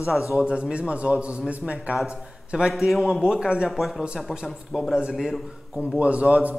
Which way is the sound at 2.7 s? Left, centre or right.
Centre.